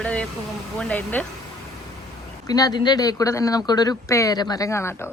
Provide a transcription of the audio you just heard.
ഇവിടെ കുങ്കുമപ്പൂ ഉണ്ടായിട്ടുണ്ട്. പിന്നെ അതിന്റെ ഇടയിൽ കൂടെ തന്നെ നമുക്കിവിടെ ഒരു പേരമരം കാണാം കേട്ടോ.